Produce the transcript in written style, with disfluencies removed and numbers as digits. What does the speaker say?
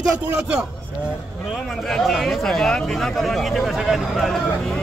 तोडायचा. गृहमंत्र्यांची सभा बिना परवानगीचे कसे काय देऊन राहिले तुम्ही?